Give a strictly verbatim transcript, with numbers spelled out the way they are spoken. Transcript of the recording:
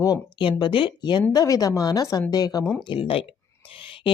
என்பதில் எந்தவிதமான சந்தேகமும் இல்லை.